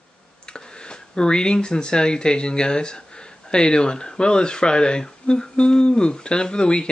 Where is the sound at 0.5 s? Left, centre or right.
Left.